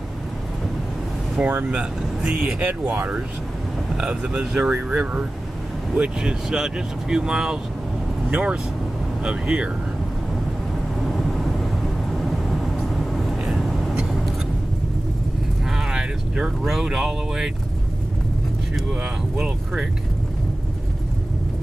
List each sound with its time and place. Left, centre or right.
1.4 s speech: centre
2.8 s speech: right
3.9 s speech: centre
11.1 s vehicle: centre
13.1 s vehicle: centre
15.9 s speech: centre
19.3 s speech: centre